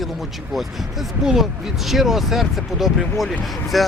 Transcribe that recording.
Чи когось. Це було від щирого серця по добрій волі. Це.